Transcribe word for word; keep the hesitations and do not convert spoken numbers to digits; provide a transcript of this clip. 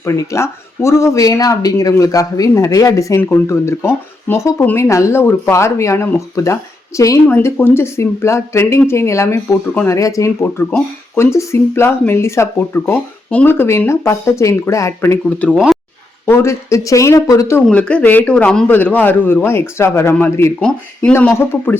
பண்ணிக்கலாம். உருவம் வேணாம் அப்படிங்கிறவங்களுக்காகவே நிறையா டிசைன் கொண்டு வந்திருக்கோம். முகப்புமே நல்ல ஒரு பார்வையான முகப்பு தான். செயின் வந்து கொஞ்சம் சிம்பிளாக ட்ரெண்டிங் செயின் எல்லாமே போட்டிருக்கோம். நிறையா செயின் போட்டிருக்கோம். கொஞ்சம் சிம்பிளாக மெல்லிசாக போட்டிருக்கோம். உங்களுக்கு வேணும்னா பட்டை செயின் கூட ஆட் பண்ணி கொடுத்துருவோம். ஒரு செயினை பொறுத்து உங்களுக்கு ரேட்டு ஒரு ஐம்பது ரூபா, அறுபது ரூபா எக்ஸ்ட்ரா வர மாதிரி இருக்கும். இந்த முகப்பு பிடிச்சி.